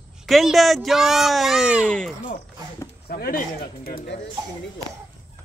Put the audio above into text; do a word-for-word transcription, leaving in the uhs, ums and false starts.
Kinder Joy.